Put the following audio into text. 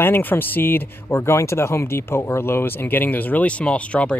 Planting from seed or going to the Home Depot or Lowe's and getting those really small strawberry